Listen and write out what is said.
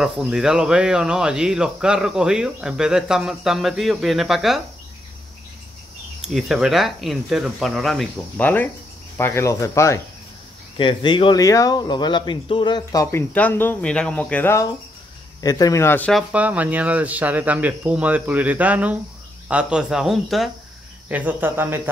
Profundidad lo veo, ¿no? Allí los carros cogidos, en vez de estar tan metidos, viene para acá y se verá entero en panorámico, ¿vale? Para que lo sepáis. Que os digo liado, lo ve la pintura, he estado pintando, mira cómo ha quedado. He terminado la chapa, mañana le echaré también espuma de poliuretano a toda esa junta. Eso está también.